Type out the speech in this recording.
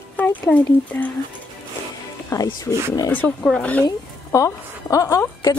Hi, Clarita. Hi, sweetness of Grammy. Oh, oh, oh. Get